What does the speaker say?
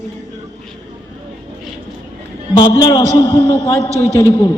বাবলার অসম্পূর্ণ কাজ চৈতালি করবে।